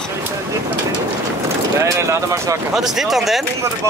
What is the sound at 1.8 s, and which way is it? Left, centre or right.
Speech, right.